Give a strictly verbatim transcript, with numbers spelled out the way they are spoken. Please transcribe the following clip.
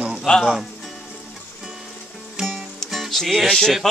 Va. Si esce.